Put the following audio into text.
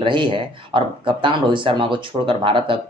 रही है और कप्तान रोहित शर्मा को छोड़कर भारत का।